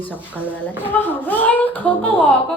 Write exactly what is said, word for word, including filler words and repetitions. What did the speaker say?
সকালবেলায়।